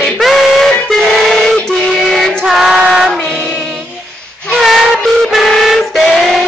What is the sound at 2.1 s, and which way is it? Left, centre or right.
Music, centre.